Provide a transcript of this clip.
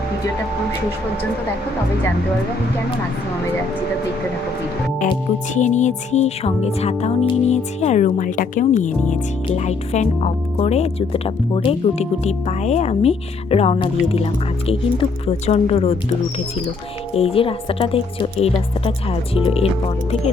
ভিডিওটা পুরো শেষ পর্যন্ত দেখো, তবেই জানতে পারবে আমি কেন নার্সিংহোমে যাচ্ছি। তো দেখতে থাকো ভিডিও। ব্যাগ গুছিয়ে নিয়েছি, সঙ্গে ছাতাও নিয়ে নিয়েছি আর রুমালটাকেও নিয়ে নিয়েছি। Light fan of করে জুতোটা পরে গুটি গুটি পায়ে আমি রওনা দিয়ে দিলাম। আজকে কিন্তু প্রচণ্ড রোদ্দুর উঠেছিল। এই যে রাস্তাটা দেখছো, এই রাস্তাটা ছায়া ছিল, এরপর থেকে।